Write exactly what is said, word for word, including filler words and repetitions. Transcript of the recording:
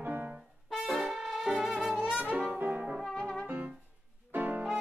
(no speech)